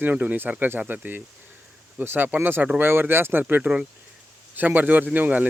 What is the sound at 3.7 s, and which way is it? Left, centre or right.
Speech, centre.